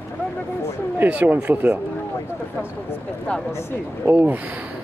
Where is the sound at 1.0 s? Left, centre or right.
Right.